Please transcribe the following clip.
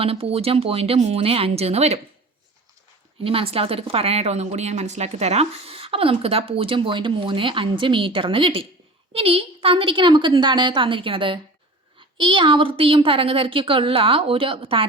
0.35 എന്ന് വരും. ഇനി മനസ്സിലാവാത്തവർക്ക് പറയാനായിട്ട് ഒന്നും കൂടി ഞാൻ മനസ്സിലാക്കി തരാം. അപ്പോൾ നമുക്കിതാ 0.35 മീറ്റർ എന്ന് കിട്ടി. ഇനി തന്നിരിക്കുന്ന നമുക്ക് എന്താണ് തന്നിരിക്കുന്നത്? ഈ ആവൃത്തിയും തരംഗദൈർഘ്യമൊക്കെ ഉള്ള ഒരു